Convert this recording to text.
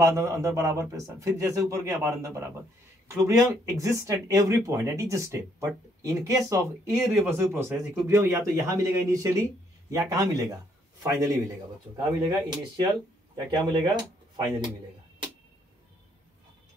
बाहर अंदर बराबर प्रेशर, फिर जैसे ऊपर गया बाहर अंदर बराबर। Equilibrium exists at every point, at each step, but in case of irreversible process, equilibrium या तो यहां मिलेगा इनिशियली या कहां मिलेगा, फाइनली मिलेगा बच्चों। कहां मिलेगा, इनिशियल या क्या मिलेगा, फाइनली मिलेगा।